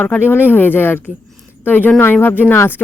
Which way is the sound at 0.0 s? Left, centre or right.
Left.